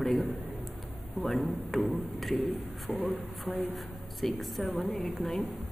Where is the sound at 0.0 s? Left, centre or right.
Centre.